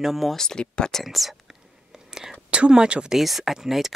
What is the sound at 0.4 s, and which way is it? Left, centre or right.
Speech, centre.